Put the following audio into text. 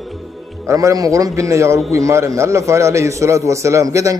Hadamaren moxoron binne yaxaru kuyi maremme. Allah fare alayhi salatu wassalam. Getan.